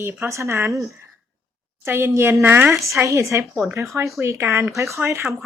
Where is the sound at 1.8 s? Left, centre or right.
Right.